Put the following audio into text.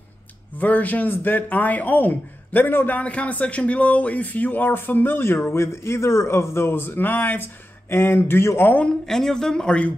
versions that I own. Let me know down in the comment section below if you are familiar with either of those knives, and do you own any of them? Are you